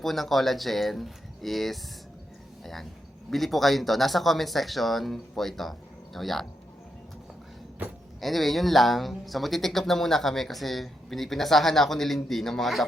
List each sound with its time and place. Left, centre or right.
0.0 s speech: centre
3.2 s speech: centre
8.2 s speech: centre